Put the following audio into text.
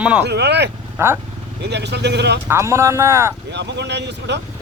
అమ్మను. ఆ? ఏంది ఎక్స్ట్రా దిగుతున్నావు? అమ్మను అన్న. అమ్మకుండా ఏం చేసుకుంటావు?